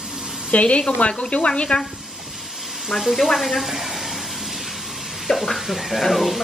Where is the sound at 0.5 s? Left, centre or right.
Left.